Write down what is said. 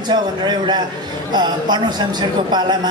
भनेर एउटा पद्म शमशेरको पालामा।